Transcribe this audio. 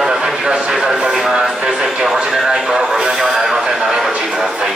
座席が指定されております。定席をお持ちでないとご利用にはなりませんのでご注意ください。